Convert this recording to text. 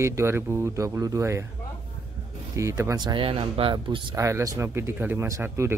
2022 ya. Di depan saya nampak bus ALS Nopi 351.